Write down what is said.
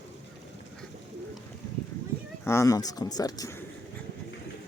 Анонс концертів.